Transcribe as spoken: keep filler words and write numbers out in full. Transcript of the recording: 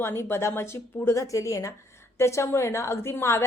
आणि बदामाची पूड घातलेली आहे ना, त्याच्यामुळे ना अगदी माव्या.